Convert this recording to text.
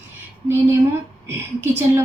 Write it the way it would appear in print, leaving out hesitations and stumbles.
నేనేమో కిచెన్లో.